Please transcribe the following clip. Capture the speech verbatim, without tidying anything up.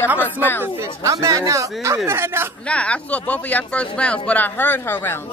I'ma smoke this bitch. I'm mad now. I'm mad now. Nah, I saw both of y'all first rounds, but I heard her rounds.